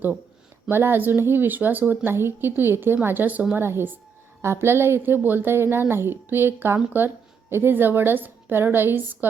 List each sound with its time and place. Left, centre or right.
0.7 s a woman's voice: right
2.0 s a woman's voice: right
3.5 s a woman's voice: right